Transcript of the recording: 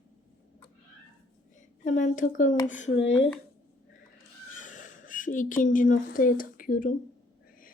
Hemen takalım şurayı. Şu ikinci noktaya takıyorum.